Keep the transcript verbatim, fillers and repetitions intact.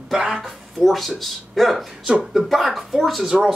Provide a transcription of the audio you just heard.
Back forces. Yeah. So the back forces are all.